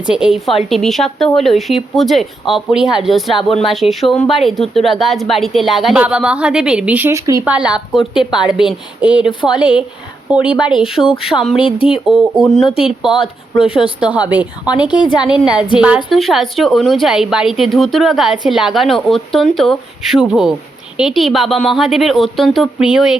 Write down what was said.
এই ফলটি বিষাক্ত হলেও শিব পুজোয় অপরিহার্য। শ্রাবণ মাসে সোমবারে ধুতুরা গাছ বাড়িতে লাগালে বাবা মহাদেবের বিশেষ কৃপা লাভ করতে পারবেন। এর ফলে পরিবারে সুখ, সমৃদ্ধি ও উন্নতির পথ প্রশস্ত হবে। অনেকেই জানেন না যে বাস্তুশাস্ত্র অনুযায়ী বাড়িতে ধুতুরা গাছ লাগানো অত্যন্ত শুভ। এটি বাবা মহাদেবের অত্যন্ত প্রিয়।